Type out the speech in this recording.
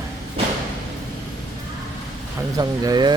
한 상자에.